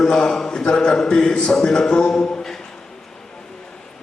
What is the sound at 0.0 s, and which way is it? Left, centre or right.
A man's voice, centre.